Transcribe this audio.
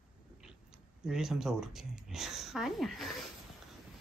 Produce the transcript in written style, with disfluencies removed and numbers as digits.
1, 2, 3, 4, 5, 6 해. 아니야.